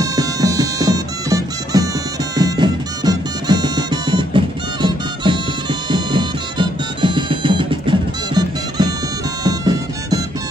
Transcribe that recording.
(no speech)